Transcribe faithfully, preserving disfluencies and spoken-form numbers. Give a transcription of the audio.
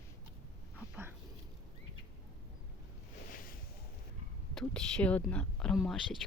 Опа. Тут ще одна ромашечка.